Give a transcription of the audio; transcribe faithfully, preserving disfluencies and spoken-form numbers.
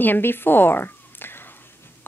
Him before.